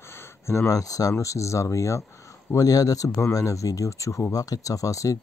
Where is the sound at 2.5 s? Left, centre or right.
Left.